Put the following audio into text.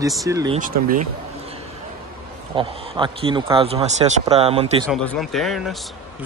Excelente também. Ó, aqui no caso, acesso para manutenção das lanternas.